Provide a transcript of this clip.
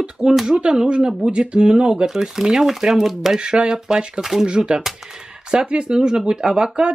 Кунжута нужно будет много. То есть у меня вот прям вот большая пачка кунжута. Соответственно, нужно будет авокадо.